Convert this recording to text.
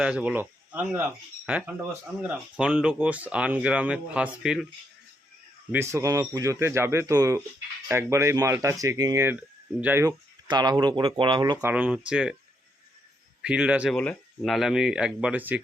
আছে বলো? আনগ্রাম। হ্যাঁ, খণ্ডঘোষ আনগ্রাম। খণ্ডকোষ আনগ্রামে ফার্স্ট ফিল্ড বিশ্বকর্মা পুজোতে যাবে। তো একবার এই মালটা চেকিংয়ের যাই হোক তাড়াহুড়ো করে করা হলো, কারণ হচ্ছে ফিল্ড আছে বলে, নাহলে আমি একবারে চেক।